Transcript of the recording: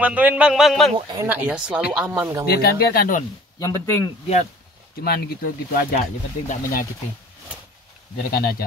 Bantuin, Bang, Bang, Bang. Kamu enak ya, selalu aman kamu ya. Biarkan, biarkan, Don. Yang penting dia cuman gitu-gitu aja. Yang penting tak menyakiti. Biarkan aja.